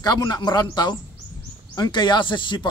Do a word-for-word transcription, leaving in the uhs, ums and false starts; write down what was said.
Kamu nak merantau, engka yaseng sipa.